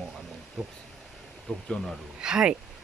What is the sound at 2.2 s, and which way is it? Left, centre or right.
Speech, centre.